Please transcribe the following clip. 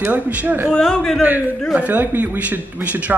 Feel like we should. Well, now I'm gonna do it. I feel like we should try.